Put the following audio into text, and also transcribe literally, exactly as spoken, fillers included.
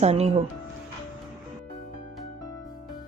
आसानी हो।